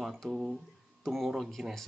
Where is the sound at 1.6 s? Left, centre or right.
Centre.